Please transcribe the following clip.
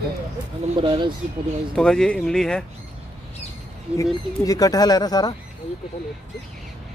Number आएगा इसी पौधे। तो गाइस ये इमली है, ये कटहल है ना सारा? ये कटहल है।